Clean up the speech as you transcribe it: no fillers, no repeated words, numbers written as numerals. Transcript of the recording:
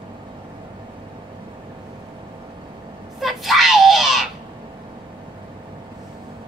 啥菜耶？